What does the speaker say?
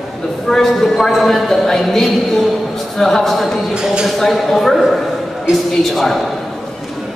The first department that I need to have strategic oversight over is HR.